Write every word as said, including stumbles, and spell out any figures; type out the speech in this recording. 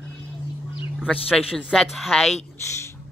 Registration Z H.